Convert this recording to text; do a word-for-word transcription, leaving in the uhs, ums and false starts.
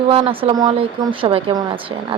আসসালামু আলাইকুম, সবাই কেমন আছেন?